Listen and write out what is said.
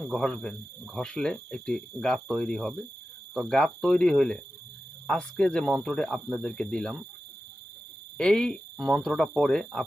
ঘষবেন, ঘষলে একটি গাত তৈরি হবে। তো গাত তৈরি হইলে আজকে যে মন্ত্রটি আপনাদেরকে দিলাম, এই মন্ত্রটা পরে।